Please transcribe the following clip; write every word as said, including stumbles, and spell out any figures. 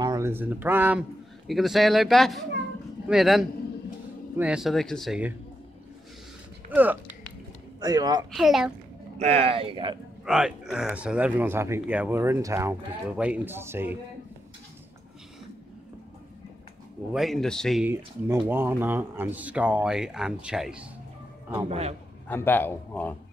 Marilyn's in the pram. You gonna say hello, Beth? Come here then. Come here so they can see you. Ugh. There you are. Hello. There you go. Right, uh, so everyone's happy. Yeah, we're in town because we're waiting to see. We're waiting to see Moana and Sky and Chase, aren't we? And Belle. And Belle. Oh.